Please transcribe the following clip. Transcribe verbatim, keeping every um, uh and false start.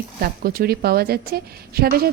Cup kachori পাওয়া যাচ্ছে। সাথে সাথে।